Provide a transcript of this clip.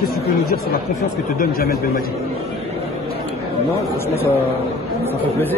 Qu'est-ce que tu peux nous dire sur la confiance que te donne Djamel Belmadi? Non, franchement, ça fait plaisir.